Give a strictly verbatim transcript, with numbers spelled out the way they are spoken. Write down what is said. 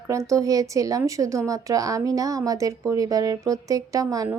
আক্রান্ত হয়েছিলাম, শুধুমাত্র আমি না, আমাদের পরিবারের প্রত্যেকটা মানুষ।